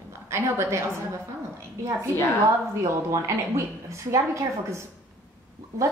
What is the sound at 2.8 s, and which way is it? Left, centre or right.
A woman's voice, right.